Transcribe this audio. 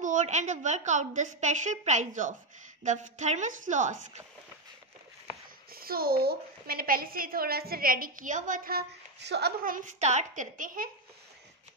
Board and work out the special price of the thermos flask. So मैंने पहले से थोड़ा सा रेडी किया हुआ था। सो अब हम स्टार्ट करते हैं।